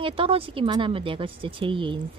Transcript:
떨어지기만 하면 내가 진짜 제2의 인생.